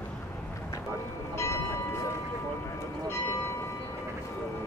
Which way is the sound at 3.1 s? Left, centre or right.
Left.